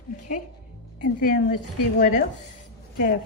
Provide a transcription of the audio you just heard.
Okay, and then let's see what else Steph.